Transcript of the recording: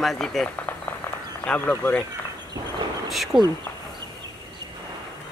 மாற்றிட்டு சாப்பிட போகிறேன். Shkul.